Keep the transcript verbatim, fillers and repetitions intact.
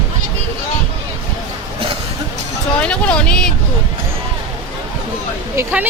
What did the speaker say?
জয়নগর অনেক দূর। এখানে।